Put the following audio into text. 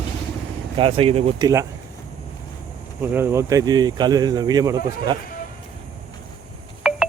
ಕಾಸಾಗಿದೆ ಗೊತ್ತಿಲ್ಲ. ಹೋಗ್ತಾ ಇದ್ದೀವಿ ಕಾಲುವೆ ವೀಡಿಯೋ ಮಾಡೋಕ್ಕೋಸ್ಕರ.